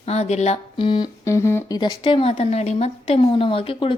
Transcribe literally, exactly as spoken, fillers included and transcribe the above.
ಆಗೆಲ್ಲ ಹ್ಞೂ ಹ್ಞೂ ಇದಷ್ಟೇ ಮಾತನಾಡಿ ಮತ್ತೆ ಮೌನವಾಗಿ ಕುಳಿತು.